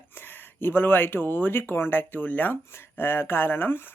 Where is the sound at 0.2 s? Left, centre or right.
Left.